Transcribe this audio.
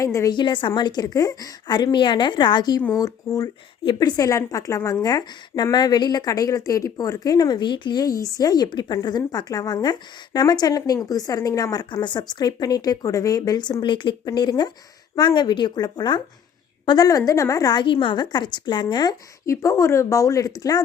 இந்த வெயிலை சமாளிக்கிறதுக்கு அருமையான ராகி மோர் கூழ் எப்படி செய்யலான்னு பார்க்கலாம் வாங்க. நம்ம வெளியில் கடைகளை தேடி போகிறதுக்கு நம்ம வீட்லேயே ஈஸியாக எப்படி பண்ணுறதுன்னு பார்க்கலாம் வாங்க. நம்ம சேனலுக்கு நீங்கள் புதுசாக இருந்தீங்கன்னா மறக்காமல் சப்ஸ்கிரைப் பண்ணிவிட்டு கூடவே பெல் சிம்பிளை கிளிக் பண்ணிடுங்க. வாங்க வீடியோக்குள்ளே போகலாம். முதல்ல வந்து நம்ம ராகி மாவை கரைச்சிக்கலாங்க. இப்போ ஒரு பவுல் எடுத்துக்கலாம்.